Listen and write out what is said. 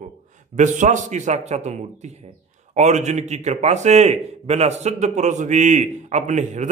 विश्वास की साक्षात मूर्ति है और जिनकी कृपा से बिना सिद्ध पुरुष भी अपने हृदय।